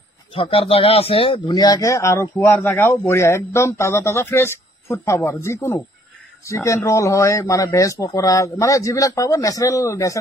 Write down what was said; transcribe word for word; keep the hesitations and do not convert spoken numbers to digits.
থকাৰ জেগা আছে ধুনীয়াকে আৰু খোৱাৰ জেগাও বঢ়িয়া, একদম তাজা তাজা ফ্ৰেছ ফুড পাব। আৰু যিকোনো চিকেন ৰোল হয়, মানে ভেজ পকৰা, মানে যিবিলাক পাব নেচাৰেল।